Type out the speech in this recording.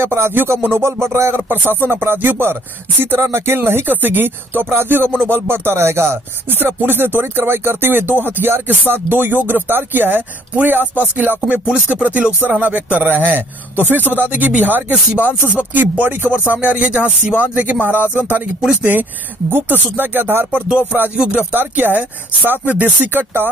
अपराधियों का मनोबल बढ़ रहा है। अगर प्रशासन अपराधियों पर इसी तरह नकेल नहीं कसेगी तो अपराधियों का मनोबल बढ़ता रहेगा। इस तरह पुलिस ने त्वरित कार्रवाई करते हुए दो हथियार के साथ दो युवक गिरफ्तार किया है। पूरे आसपास के इलाकों में पुलिस के प्रति लोग सराहना व्यक्त कर रहे हैं। तो फिर से बता दें कि बिहार के सीवान से इस वक्त की बड़ी खबर सामने आ रही है, जहां सीवान जिले के महाराजगंज थाने की पुलिस ने गुप्त सूचना के आधार पर दो अपराधी को गिरफ्तार किया है। साथ में देसी कट्टा।